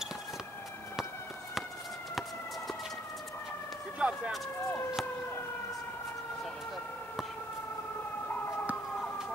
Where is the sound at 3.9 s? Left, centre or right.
Centre.